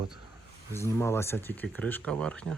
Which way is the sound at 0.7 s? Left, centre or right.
Centre.